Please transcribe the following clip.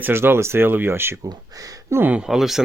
Ждали, стояли в ящику. Ну, але все.